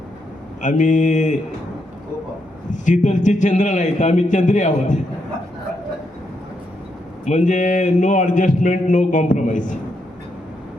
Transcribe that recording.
आम्ही शीतलचे चंद्र नाही तर आम्ही चंद्री आहोत. म्हणजे no adjustment, no compromise.